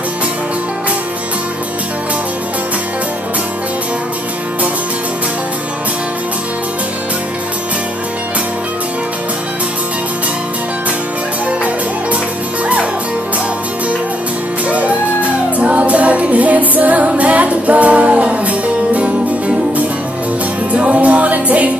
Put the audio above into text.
Tall, dark, and handsome at the bar. Don't wanna take.